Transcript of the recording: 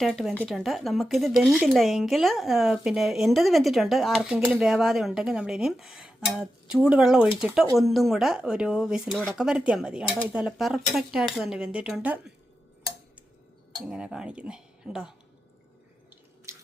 ആയിട്ട് വെന്തിട്ടുണ്ട്. നമുക്കിത് വെന്തില്ല എങ്കിൽ, പിന്നെ എന്റേത് വെന്തിട്ടുണ്ട്, ആർക്കെങ്കിലും വേവാതെ ഉണ്ടെങ്കിൽ നമ്മളിനിയും ചൂടുവെള്ളം ഒഴിച്ചിട്ട് ഒന്നും കൂടെ ഒരു വിസിലൂടൊക്കെ വരുത്തിയാൽ മതി. കണ്ടോ, ഇതെല്ലാം പെർഫെക്റ്റായിട്ട് തന്നെ വെന്തിട്ടുണ്ട്. ഇങ്ങനെ കാണിക്കുന്നേ കണ്ടോ.